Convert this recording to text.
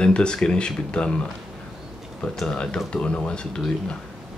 Dental scaling should be done, but I doubt the owner wants to do it.